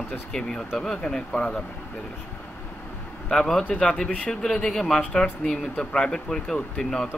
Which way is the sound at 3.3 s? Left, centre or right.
Centre.